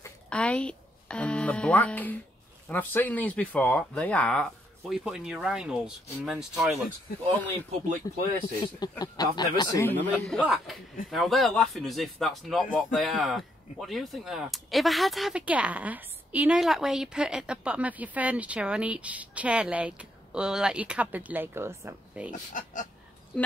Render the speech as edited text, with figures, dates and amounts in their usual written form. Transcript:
And the black. And I've seen these before. They are what you put in urinals in men's toilets, but only in public places. I've never seen them in black. Now they're laughing as if that's not what they are. What do you think they are? If I had to have a guess, you know, like where you put at the bottom of your furniture on each chair leg or like your cupboard leg or something.